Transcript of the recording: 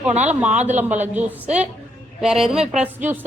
போனாலும் மாதுளம்பழம் ஜூஸு, வேறு எதுவுமே ஃப்ரெஷ் ஜூஸ்.